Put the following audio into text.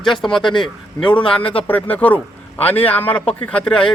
जास्त मतांनी निवडून आणण्याचा प्रयत्न करू आणि आम्हाला पक्की खात्री आहे.